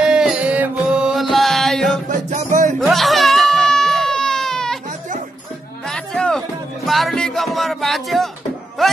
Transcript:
बोलायो। नाच्यो पारुली कम्मर बाँच्यो।